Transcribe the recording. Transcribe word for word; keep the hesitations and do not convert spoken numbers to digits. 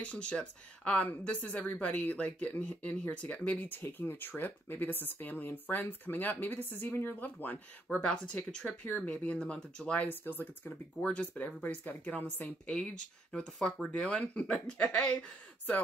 Relationships. Um, this is everybody like getting in here together, maybe taking a trip. Maybe this is family and friends coming up. Maybe this is even your loved one. We're about to take a trip here, maybe in the month of July. This feels like it's gonna be gorgeous, but everybody's gotta get on the same page, know what the fuck we're doing. Okay. So